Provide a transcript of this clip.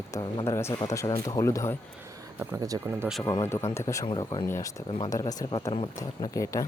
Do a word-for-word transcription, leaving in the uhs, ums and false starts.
হবে। মাদার গাছের পাতা সাধারণত হলুদ হয়। আপনাকে যে কোনো দর্শক আমার দোকান থেকে সংগ্রহ করে নিয়ে আসতে হবে। মাদার গাছের পাতার মধ্যে আপনাকে এটা।